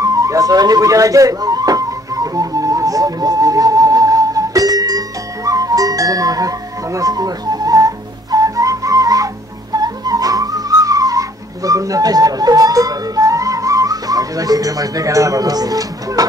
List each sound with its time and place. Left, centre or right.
0.0 s music: right
9.8 s whistling: right